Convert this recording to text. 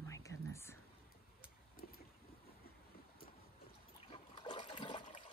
My goodness.